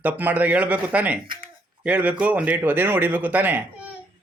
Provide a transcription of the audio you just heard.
ತಪ್ಪು ಮಾಡಿದಾಗ ಹೇಳ್ಬೇಕು ತಾನೇ? ಹೇಳ್ಬೇಕು, ಒಂದೇಟು ಅದೇನೋ ಹೊಡಿಬೇಕು ತಾನೇ?